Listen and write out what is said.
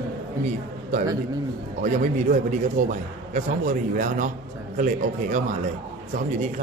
ไม่มีต่อย น่าจะไม่มี อ๋อยังไม่มีด้วยพอดีก็โทรไปก็ซ้อมปกติอยู่แล้วเนาะ ใช่ ก็เลยโอเคก็มาเลย ซ้อมอยู่ที่